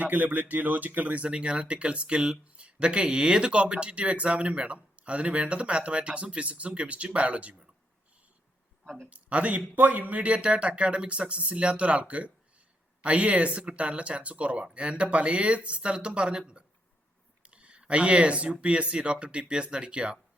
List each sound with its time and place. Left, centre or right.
0.0 s speech: right
8.8 s a sound: centre
9.0 s speech: right